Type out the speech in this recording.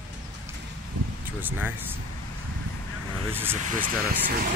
It was nice. This is a place that I said.